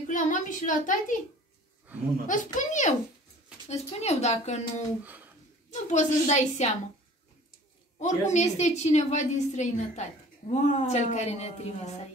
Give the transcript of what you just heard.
La mami și la tati? Nu, îți spun eu. Îți spun eu dacă nu poți să-ți dai seama. Oricum este cineva din străinătate. Wow. Cel care ne-a trimis aici.